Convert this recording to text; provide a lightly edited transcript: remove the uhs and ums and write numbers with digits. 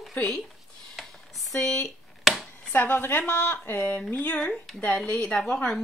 Ça va vraiment mieux d'avoir un